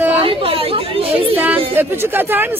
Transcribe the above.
Eslem öpücük atar mısın?